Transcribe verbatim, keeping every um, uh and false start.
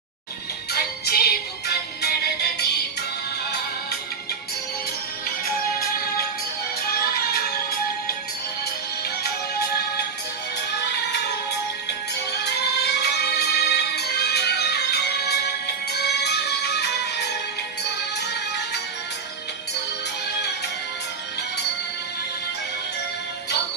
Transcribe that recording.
ಹಚ್ಚೇವು ಕನ್ನಡದ ದೀಪ.